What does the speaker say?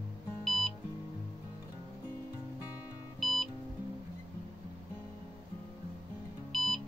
(no speech)